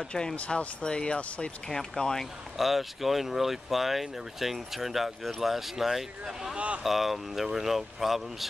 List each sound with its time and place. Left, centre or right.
0.5 s speech: centre
0.8 s speech: left
2.5 s speech: centre